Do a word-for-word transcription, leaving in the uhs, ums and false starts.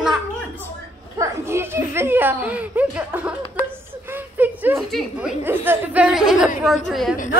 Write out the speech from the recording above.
YouTube video. This picture What you doing, boy? Is that very inappropriate.